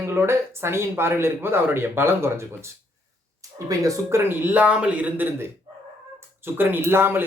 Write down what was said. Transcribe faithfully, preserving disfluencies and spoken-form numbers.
சனியின் பார்வையில் இருக்கும்போது அவருடைய பலம் குறைஞ்சு போச்சு. இப்போ இங்க சுக்கிரன் இல்லாமல் இருந்திருந்து, சுக்கிரன் இல்லாமல்.